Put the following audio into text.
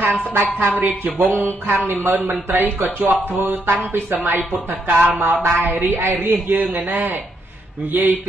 ខាងស្ដេច ខាងរាជវង្ស ខាងនិមឺនមន្ត្រីក៏ជាប់ធ្វើតាំងពីសម័យពុទ្ធកាលមកដែរ។ រីឯរាស្ត្រយើងឯណែ និយាយ។